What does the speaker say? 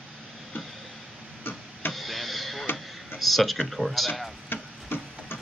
Such good courts.